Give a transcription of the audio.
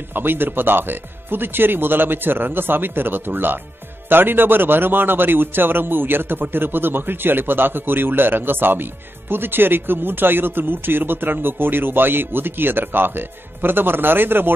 அமைந்திருப்பதாக புதுச்சேரி முதலமைச்சர் ரங்கசாமி தெரிவித்துள்ளார். தனிநபர் வருமான வரி உச்சவரம்பு உயர்த்தப்பட்டிருப்பது மகிழ்ச்சி அளிப்பதாக கூறியுள்ள ரங்கசாமி, புதுச்சேரிக்கு 3124 கோடி ரூபாயை ஒதுக்கியதற்காக பிரதமர் நரேந்திர மோடி.